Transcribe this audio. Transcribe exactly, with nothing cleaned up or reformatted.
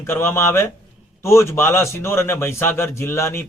કરવામાં આવે તો જ બાલાસિનોર અને મહીસાગર જિલ્લાની.